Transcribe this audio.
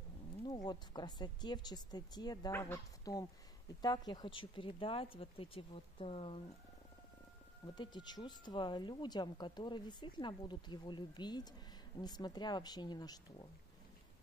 Ну вот в красоте, в чистоте, да, вот в том. И так я хочу передать вот эти чувства людям, которые действительно будут его любить, несмотря вообще ни на что.